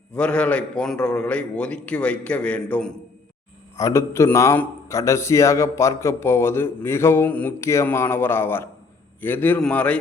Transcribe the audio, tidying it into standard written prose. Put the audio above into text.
இவர்களை போன்றவர்களை ஒதுக்கி வைக்க வேண்டும். அடுத்து நாம் கடைசியாக பார்க்க போவது மிகவும் முக்கியமானவர் ஆவார். எதிர்மறை.